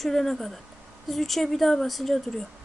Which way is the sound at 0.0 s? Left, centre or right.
Centre.